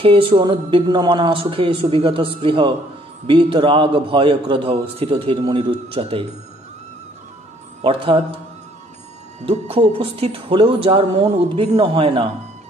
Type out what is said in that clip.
দুঃখেষু অনুদ্বিগ্নমনা সুখেষু বিগত স্পৃহ বীতরাগ ভয় ক্রোধ স্থিতধীর্মুনিরুচ্যতে। অর্থাৎ দুঃখ উপস্থিত হলেও যার মন উদ্বিগ্ন হয় না,